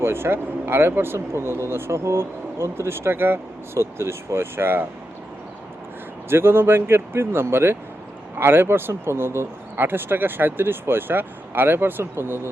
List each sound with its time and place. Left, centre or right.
0.0 s speech: right
6.2 s speech: right